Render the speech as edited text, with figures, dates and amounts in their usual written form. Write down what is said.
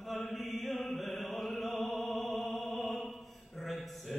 חליל ועולות. רצה.